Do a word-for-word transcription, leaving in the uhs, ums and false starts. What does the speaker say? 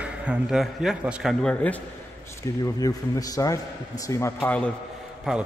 And uh, yeah, that's kind of where it is. Just to give you a view from this side, you can see my pile of pile of